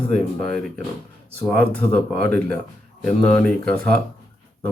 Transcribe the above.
ഉണ്ടായിരിക്കണം, സ്വാർത്ഥത പാടില്ല എന്നാണ് ഈ കഥ.